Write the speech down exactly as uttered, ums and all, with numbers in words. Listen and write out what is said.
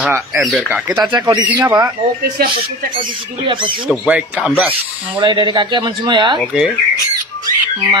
M B R K. Kita cek kondisinya, Pak. Oke siap bosku, cek kondisi dulu ya bosku. The Way Kambas. Mulai dari kaki aman semua ya. Oke.